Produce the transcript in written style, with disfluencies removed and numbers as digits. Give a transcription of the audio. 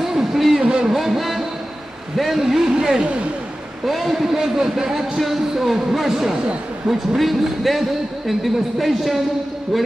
To flee her homeland, then Ukraine, all because of the actions of Russia, which brings death and devastation.